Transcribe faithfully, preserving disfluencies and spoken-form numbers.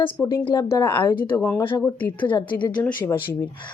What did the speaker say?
Sporting club দ্বারা আয়োজিত গঙ্গাসাগর তীর্থযাত্রীদের জন্য সেবা শিবির।